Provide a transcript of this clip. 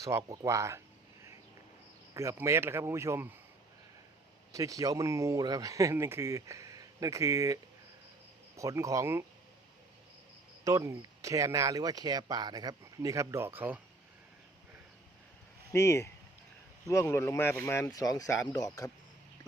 ศอกกว่าๆเกือบเมตรแล้วครับคุณผู้ชม เขียวๆมันงูนะครับ นั่นคือ ผลของ ต้นแคนาหรือว่าแคป่านะครับ นี่ครับดอกเขา นี่ ร่วงหล่นลงมาประมาณ2-3ดอกครับ